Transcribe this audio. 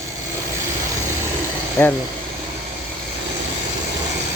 Ayan.